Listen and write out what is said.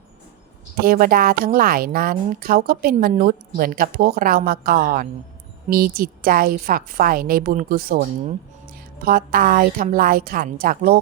เทวดาทั้งหลายนั้นเขาก็เป็นมนุษย์เหมือนกับพวกเรามาก่อน มีจิตใจฝักใฝ่ในบุญกุศล พอตายทำลายขันธ์จากโลก